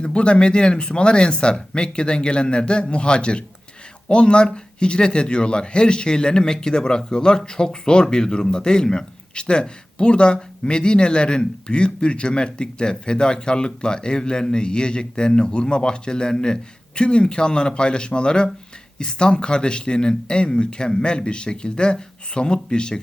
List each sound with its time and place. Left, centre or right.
0.0 s speech: left